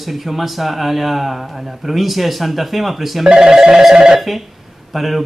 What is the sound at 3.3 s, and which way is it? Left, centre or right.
Speech, centre.